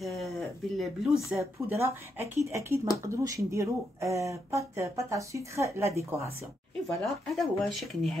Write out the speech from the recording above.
باللوز بودره، أكيد أكيد ما نقدروش نديروا pâte à sucre la décoration. Et voilà، هذا هو الشكل النهائي.